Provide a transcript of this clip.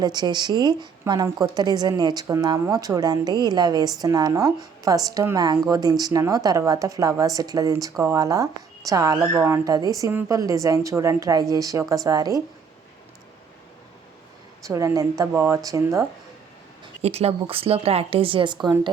వచ్చేసి మనం కొత్త డిజైన్ నేర్చుకుందాము. చూడండి, ఇలా వేస్తున్నాను. ఫస్ట్ మ్యాంగో దించినాను, తర్వాత ఫ్లవర్స్ ఇట్లా దించుకోవాలా. చాలా బాగుంటుంది. సింపుల్ డిజైన్ చూడండి, ట్రై చేసి ఒకసారి చూడండి ఎంత బాగా వచ్చిందో. ఇట్లా బుక్స్లో ప్రాక్టీస్ చేసుకుంటే.